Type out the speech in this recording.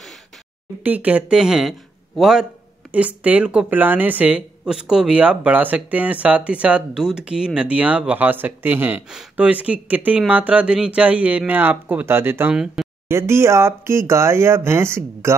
कहते हैं, वह इस तेल को पिलाने से उसको भी आप बढ़ा सकते हैं, साथ ही साथ दूध की नदियां बहा सकते हैं। तो इसकी कितनी मात्रा देनी चाहिए मैं आपको बता देता हूं। यदि आपकी गाय या भैंस।